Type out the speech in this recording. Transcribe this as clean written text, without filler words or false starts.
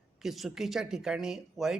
की चुकीच्या ठिकाणी वाईट.